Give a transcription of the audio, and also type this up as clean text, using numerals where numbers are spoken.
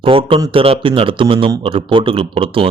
Proton therapy നടത്തുമെന്നും റിപ്പോർട്ടുകൾ പുറത്തു.